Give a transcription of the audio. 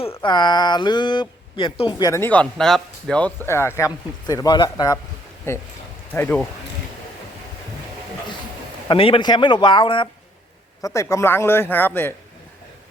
รื้อเปลี่ยนตุ้มเปลี่ยนอันนี้ก่อนนะครับ เดี๋ยวแคมเสร็จเรียบร้อยแล้วนะครับนี่ ให้ดู อันนี้เป็นแคมไม่หลบวาล์วนะครับ สเต็ปกำลังเลยนะครับเนี่ย